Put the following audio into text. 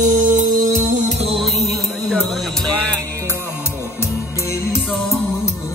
Tôi nhớ nơi mẹ qua một đêm gió mưa.